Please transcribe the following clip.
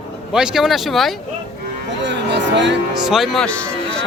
বয়স কেমন আসছে ভাই? 6 মাস।